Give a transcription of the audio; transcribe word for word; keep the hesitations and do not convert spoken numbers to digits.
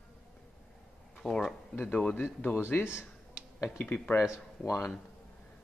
For the do- doses, I keep it press one.